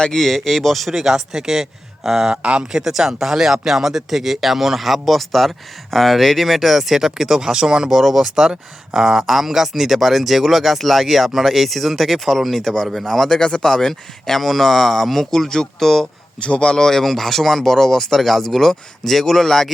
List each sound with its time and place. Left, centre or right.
0.2 s speech: centre
0.9 s speech: centre
16.4 s speech: left; by 19.7 s centre